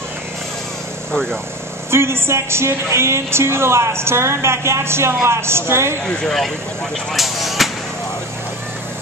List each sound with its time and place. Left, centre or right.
1.9 s speech: right
6.2 s speech: centre
7.2 s a sound: centre